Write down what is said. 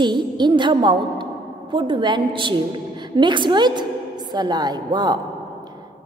In the mouth, food when chewed, mixed with saliva.